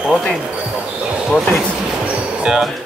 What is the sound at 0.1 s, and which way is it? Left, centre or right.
Speech, centre.